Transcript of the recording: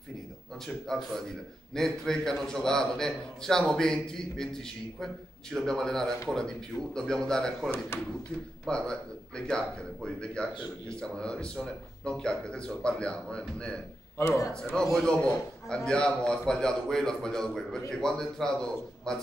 Finito, non c'è altro da dire. Né tre che hanno giocato, né siamo 20, 25, ci dobbiamo allenare ancora di più, dobbiamo dare ancora di più tutti, ma le chiacchiere, poi le chiacchiere, perché stiamo nella missione, non chiacchiere, adesso parliamo, non è... Allora, se no poi dopo andiamo, ha sbagliato quello, ha sbagliato quello, perché quando è entrato